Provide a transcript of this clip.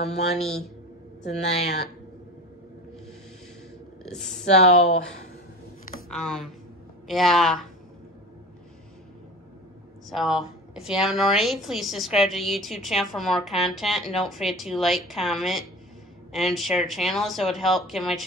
Money than that. So, yeah. So, if you haven't already, please subscribe to the YouTube channel for more content. And don't forget to like, comment, and share channels. It would help get my